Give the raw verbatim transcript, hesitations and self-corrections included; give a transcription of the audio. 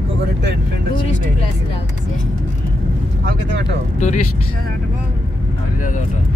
Tourist place ଲାଗୁଛି। ଆଉ କେତେ ବାଟ? ଟୁରିଷ୍ଟ। ଆହୁରି ବାଟ।